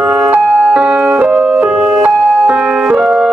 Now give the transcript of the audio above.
(no speech)